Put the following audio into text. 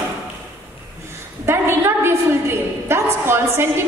That need not be a full dream. That's called sentimental.